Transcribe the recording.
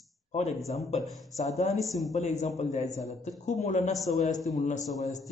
For example, साधा आणि simple example द्यायचं झालं तर खूप मुलांना सवय असते, मुलांना सवय असते.